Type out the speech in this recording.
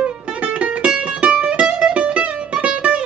(no speech)